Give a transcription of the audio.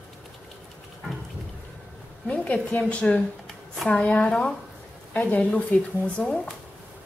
Mindkét kémcső szájára egy-egy lufit húzunk.